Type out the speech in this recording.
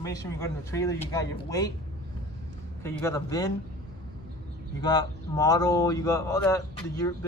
Information regarding the trailer, you got your weight, okay, you got the VIN, you got model, you got all that, the year.